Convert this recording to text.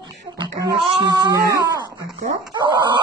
Donc أنا sixième, d'accord.